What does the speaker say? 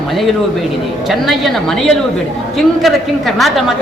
ಮನೆಯಲ್ಲೂ ಬೇಡಿದೆ, ಚೆನ್ನಯ್ಯನ ಮನೆಯಲ್ಲೂ ಬೇಡಿದೆ, ಕಿಂಕರ ಕಿಂಕರನಾದ.